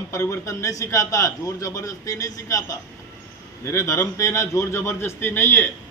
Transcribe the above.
परिवर्तन नहीं सिखाता, जोर जबरदस्ती नहीं सिखाता। मेरे धर्म पे ना जोर जबरदस्ती नहीं है।